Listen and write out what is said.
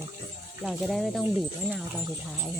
เราจะได้ไม่ต้องบีบมะนาวตอนสุดท้าย